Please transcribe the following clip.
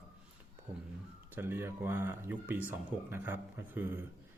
ผมจะเรียกว่ายุคปี 26 นะครับ ก็คือ